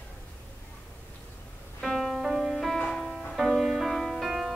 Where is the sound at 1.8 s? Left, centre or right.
Centre.